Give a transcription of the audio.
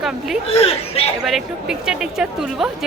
Complete. এবার একটু picture টিকচার তুলবো।